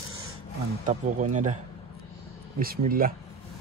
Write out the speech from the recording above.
Mantap pokoknya dah. Bismillah.